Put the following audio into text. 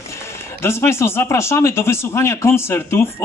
Drodzy Państwo, zapraszamy do wysłuchania koncertów.